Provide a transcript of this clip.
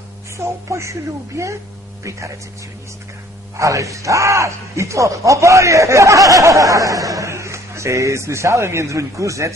Są po ślubie? Pyta recepcjonistka. Ależ tak! I to oboje! Słyszałem, Jędruńku, że